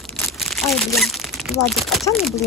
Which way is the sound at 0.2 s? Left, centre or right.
Centre.